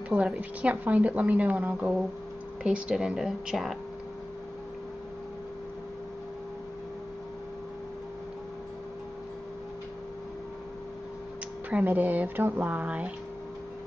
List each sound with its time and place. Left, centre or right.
0.1 s a woman's voice: centre
11.7 s a woman's voice: right